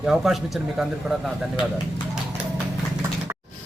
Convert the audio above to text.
ఈ అవకాశం ఇచ్చిన మీకు అందరికీ కూడా నా ధన్యవాదాలు.